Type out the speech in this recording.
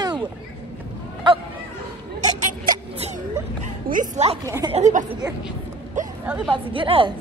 Oh. We slacking. Ellie about to get us.